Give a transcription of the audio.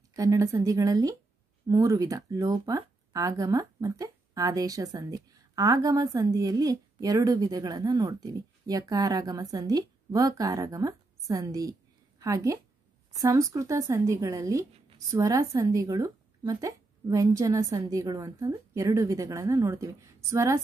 ಕನ್ನಡ ಸಂಧಿಗಳಲ್ಲಿ ಮೂರು ವಿಧ: ಲೋಪ, ಆಗಮ ಮತ್ತು ಆದೇಶ ಸಂಧಿ. ಆಗಮ ಸಂಧಿಯಲ್ಲಿ ಎರಡು ವಿಧಗಳನ್ನು ನೋಡ್ತೀವಿ, ಯಕಾರಾಗಮ ಸಂಧಿ, ವಕಾರಾಗಮ ಸಂಧಿ. ಹಾಗೆ ಸಂಸ್ಕೃತ ಸಂಧಿಗಳಲ್ಲಿ ಸ್ವರ ಸಂಧಿಗಳು ಮತ್ತು ವ್ಯಂಜನ ಸಂಧಿಗಳು ಅಂತಂದು ಎರಡು ವಿಧಗಳನ್ನು ನೋಡ್ತೀವಿ. ಸ್ವರ